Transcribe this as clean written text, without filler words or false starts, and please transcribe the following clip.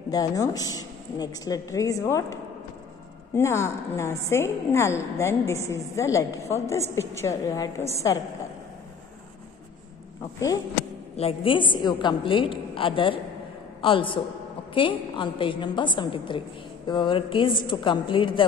Dhanush. Next letter is what? Na. Na say null. Then this is the letter for this picture. You have to circle. Okay. Like this you complete other also. Okay. On page number 73. Your work is to complete the